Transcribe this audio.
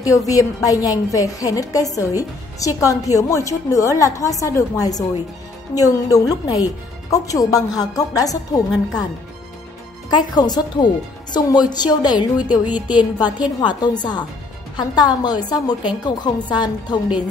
Tiêu Viêm bay nhanh về khe nứt kết giới, chỉ còn thiếu một chút nữa là thoát ra được ngoài rồi. Nhưng đúng lúc này, cốc chủ Băng Hà Cốc đã xuất thủ ngăn cản. Cách không xuất thủ, dùng một chiêu đẩy lui Tiểu Y Tiên và Thiên Hỏa Tôn Giả. Hắn ta mở ra một cánh cổng không gian thông đến.